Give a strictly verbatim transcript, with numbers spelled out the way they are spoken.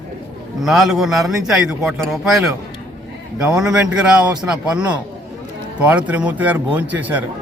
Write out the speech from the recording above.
నాలుగున్నర నుంచి ఐదు కోట్ల రూపాయలు గవర్నమెంట్కి రావాల్సిన పన్ను తోట త్రిమూర్తి గారు భోంచేశారు.